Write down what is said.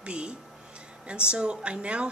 B. And so I now